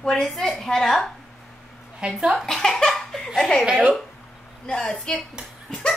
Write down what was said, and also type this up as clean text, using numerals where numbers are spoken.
What is it? Head up? Heads up? Okay, ready? No, skip.